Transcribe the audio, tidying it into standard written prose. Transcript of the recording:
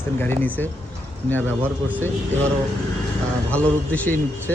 গাড়ি নিছে, নিয়ে ব্যবহার করছে, এবারও ভালোর উদ্দেশ্যেই নিচ্ছে।